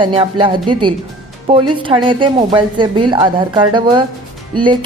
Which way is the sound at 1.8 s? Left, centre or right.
Centre.